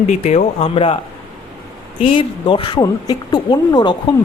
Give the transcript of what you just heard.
ডিতেও আমরা এর দর্শন একটু অন্য রকম।